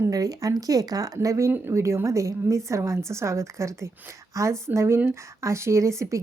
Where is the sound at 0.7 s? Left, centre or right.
Right.